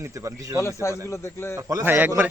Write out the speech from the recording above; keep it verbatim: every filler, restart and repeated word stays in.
নিতে পারেন, decision নিতে পারেন। ফলের সাইজগুলো দেখলে আর ফলের size ভাই একবারে।